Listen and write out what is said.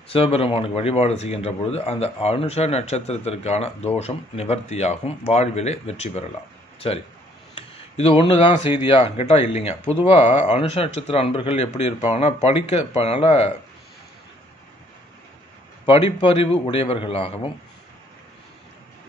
சிவபெருமானுக்கு வழிபாடு செய்கின்ற பொழுது அந்த அனுஷ நட்சத்திரத்திற்கான தோஷம் நிவர்த்தியாகும், வாழ்விலே வெற்றி பெறலாம். சரி, இது ஒன்று தான் செய்தியா கேட்டால் இல்லைங்க. பொதுவாக அனுஷ நட்சத்திர அன்பர்கள் எப்படி இருப்பாங்கன்னா, படிக்க நல்லா படிப்பறிவு உடையவர்களாகவும்